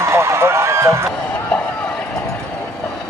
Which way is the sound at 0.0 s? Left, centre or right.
Right.